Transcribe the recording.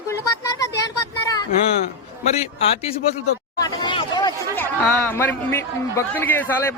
గుళ్ళకి వస్తున్నారు, దేనికి వస్తున్నారా? మరి ఆర్టీసీ బస్సులతో మరి మీ భక్తులకి చాలా.